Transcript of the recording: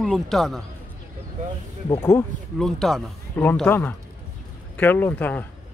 Lontana. Beaucoup? Lontana. Lontana. Quelle lontana?